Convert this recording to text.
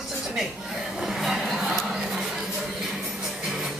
Listen to me.